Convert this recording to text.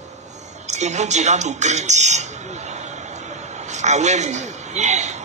Enogie na do greedy. Awẹvbo.